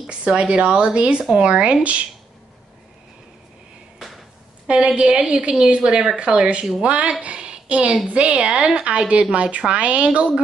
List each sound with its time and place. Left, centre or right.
0.1 s a woman's voice: right
4.6 s a woman's voice: right